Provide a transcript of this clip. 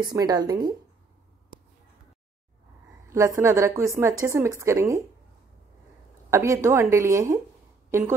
इसमें डाल देंगे। लहसुन अदरक को इसमें अच्छे से मिक्स करेंगे। अब ये 2 अंडे लिए हैं, इनको